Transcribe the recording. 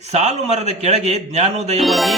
ಸಾಲು ಮರದ ಕೆಳಗೆ ಜ್ಞಾನೋದಯವಾಗಿ.